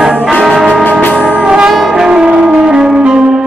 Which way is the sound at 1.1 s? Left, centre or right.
Right.